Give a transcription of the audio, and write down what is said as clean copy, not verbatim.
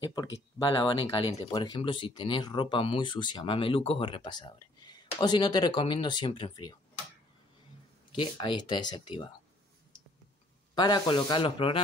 Es porque va a lavar en caliente. Por ejemplo, si tenés ropa muy sucia, mamelucos o repasadores. O si no, te recomiendo siempre en frío. Que ahí está desactivado. Para colocar los programas.